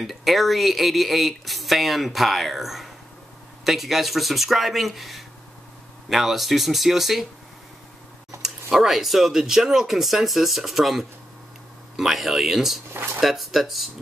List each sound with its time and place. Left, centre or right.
0.0 s speech: centre
8.4 s speech: centre
12.9 s speech: right
13.2 s speech: centre